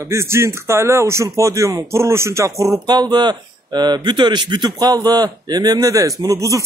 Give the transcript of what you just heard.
Биз жыйынтыктайлы, ушул подиум курулушунча курулуп калды, бүтөр иш бүтүп калды. Эми эмне дейсиз, муну бузуп?